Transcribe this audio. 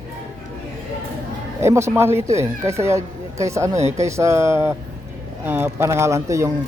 Eh mas mahal ito eh kaysa ano eh, kaysa panangalan to yung.